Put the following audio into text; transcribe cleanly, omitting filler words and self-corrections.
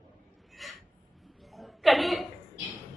కానీ.